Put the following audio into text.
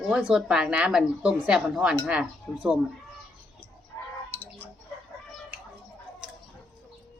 โอ้ย ซดปากน้ำมันต้มแซ่บมันฮ้อนค่ะ ส้มๆ